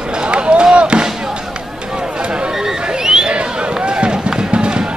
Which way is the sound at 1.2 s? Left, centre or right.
Right.